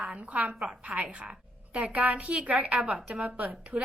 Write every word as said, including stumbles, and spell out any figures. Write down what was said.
านความปลอดภัยค่ะ แต่การที่ Greg Abbott จะมาเปิดธุร